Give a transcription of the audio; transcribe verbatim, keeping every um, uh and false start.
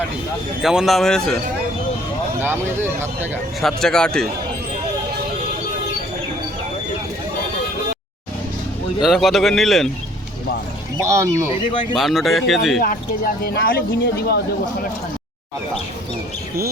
কেমন দাম হয়েছে? দাম হয়েছে সাত টাকা। সাত টাকা আটি। দাদা, কত করে নিলেন? বাহান্ন। বাহান্ন টাকা কেজি। আট কেজি আছে, না হলে গুনিয়ে দিবা, দেবো, সমস্যা নেই।